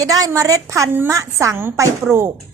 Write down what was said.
จะได้เมล็ดพันธุ์มะสังไปปลูก